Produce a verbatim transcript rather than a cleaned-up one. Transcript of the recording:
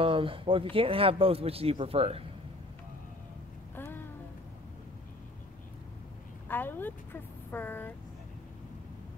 Um, well, if you can't have both, which do you prefer? Uh, I would prefer.